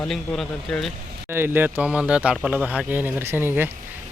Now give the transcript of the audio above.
ಮಹಾಲಿಂಗಪುರ ಅಂತೇಳಿ ಇಲ್ಲೇ ತೊಗೊಂಬಂದು ತಾಡ್ಪಲ್ಲದು ಹಾಕಿ ನಿಂದ್ರಿಸೇನಿ ಈಗ.